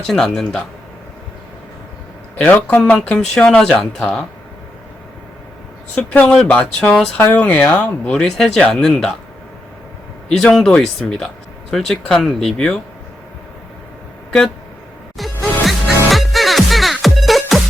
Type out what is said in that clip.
않는다. 에어컨만큼 시원하지 않다. 수평을 맞춰 사용해야 물이 새지 않는다. 이 정도 있습니다. 솔직한 리뷰 끝!